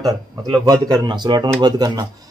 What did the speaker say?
मतलब वध करना, स्लॉटर मतलब वध करना।